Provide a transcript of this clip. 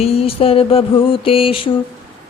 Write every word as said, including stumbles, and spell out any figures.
সর্বভূতেষু।